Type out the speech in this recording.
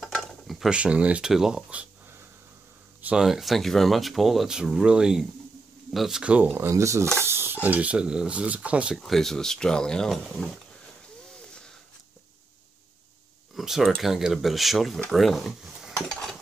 Impressioning these two locks. So thank you very much, Paul. That's cool. And this is, as you said, this is a classic piece of Australiana. I'm sorry I can't get a better shot of it, really.